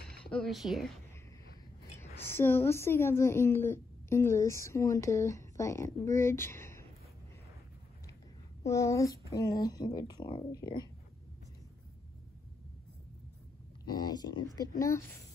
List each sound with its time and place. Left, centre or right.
0.3 s speech: centre
2.0 s a woman's voice: centre
8.6 s a woman's voice: centre
13.8 s a woman's voice: centre